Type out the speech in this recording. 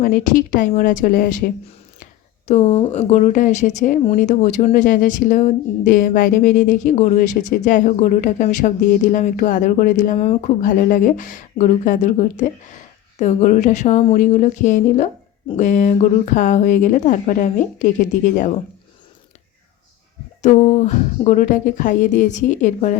মানে ঠিক টাইম ওরা চলে আসে। তো গরুটা এসেছে, মুনি তো প্রচণ্ড চেঁচাচ্ছিল, বাইরে বেরিয়ে দেখি গরু এসেছে। যাই হোক, গরুটাকে আমি সব দিয়ে দিলাম, একটু আদর করে দিলাম। আমার খুব ভালো লাগে গরুকে আদর করতে। তো গরুটা সব মুড়িগুলো খেয়ে নিল। গরুর খাওয়া হয়ে গেলে তারপরে আমি কেকের দিকে যাব। তো গরুটাকে খাইয়ে দিয়েছি। এরপরে।